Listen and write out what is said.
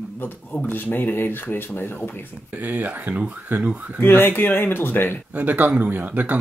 Wat ook dus mede reden is geweest van deze oprichting? Ja, genoeg, genoeg. Kun je er één met ons delen? Dat kan ik doen, ja. Dat kan.